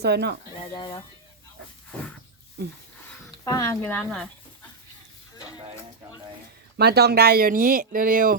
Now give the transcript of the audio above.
ซอยเนาะ เดี๋ยวเดี๋ยวเดี๋ยว ป้ากินน้ำหน่อย มาจองได้เดี๋ยวนี้เร็ว